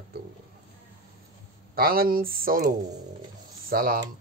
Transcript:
Kangen Solo. Salam.